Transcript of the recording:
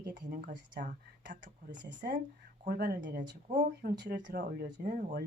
되는 것이죠. 닥터 코르셋은 골반을 내려주고 흉추를 들어 올려주는.